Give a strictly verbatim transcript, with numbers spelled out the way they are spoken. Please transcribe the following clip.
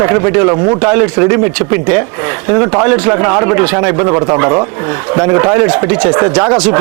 ఎక్కడ పెట్టేవాళ్ళు మూడు టాయిలెట్స్ రెడీమేడ్ చెప్పింటే, ఎందుకంటే టాయిలెట్స్ లేకుండా ఆడబిడ్డలు చాలా ఇబ్బంది పడుతూ ఉన్నారు. దానికి టాయిలెట్స్ పెట్టించేస్తే జాగా చూపి.